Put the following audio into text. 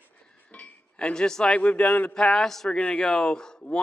And just like we've done in the past, we're gonna go 1